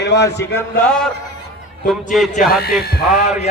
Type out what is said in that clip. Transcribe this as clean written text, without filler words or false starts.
पैलवान सिकंदर, तुमचे चाहते फार.